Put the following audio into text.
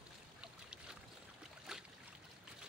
(no speech)